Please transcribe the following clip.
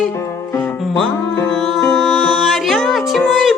Марять.